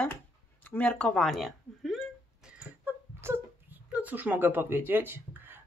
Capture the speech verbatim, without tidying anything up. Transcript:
Umiarkowanie. Mhm. No, co, no cóż mogę powiedzieć?